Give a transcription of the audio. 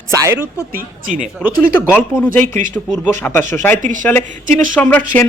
চায়ের উৎপত্তি চীনে। প্রচলিত গল্প অনুযায়ী খ্রিস্টপূর্ব 2737 সালে চীনের সম্রাট শেন